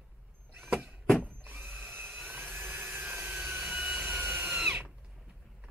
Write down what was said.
(no speech)